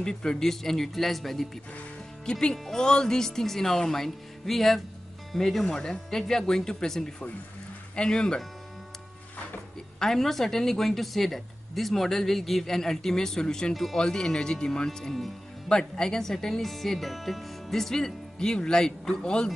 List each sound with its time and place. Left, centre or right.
0.0 s a man's voice: centre
2.5 s a woman's voice: centre
9.9 s a woman's voice: centre